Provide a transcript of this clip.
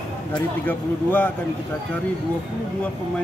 Dari 32 akan kita cari 22 pemain.